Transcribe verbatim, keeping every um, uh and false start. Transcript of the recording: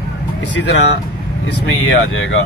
इसी तरह इसमें ये आ जाएगा।